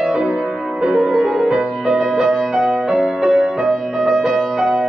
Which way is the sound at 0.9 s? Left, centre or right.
Centre.